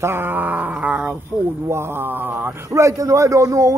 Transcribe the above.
Food war. Right now, I don't know.